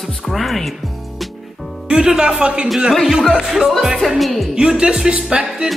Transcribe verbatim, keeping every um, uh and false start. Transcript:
Subscribe. You do not fucking do that. But you got close to me. You disrespected